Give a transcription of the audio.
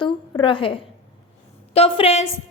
રહે. તો ફ્રેન્ડ્સ.